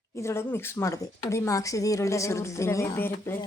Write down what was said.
ಇದ್ರೊಳಗೆ ಮಿಕ್ಸ್ ಮಾಡಿದೆ. ನೋಡಿ, ಮಾಕ್ಸಿದ ಈರುಳ್ಳಿ ಸುರಿದಿದ್ದೀನಿ ಬೇರೆ ಪ್ಲೇಟ್.